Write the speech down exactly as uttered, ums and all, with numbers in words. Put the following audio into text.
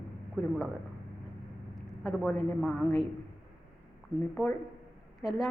കുരുമുളക്, അതുപോലെ തന്നെ മാങ്ങയും. ഇന്നിപ്പോൾ എല്ലാ.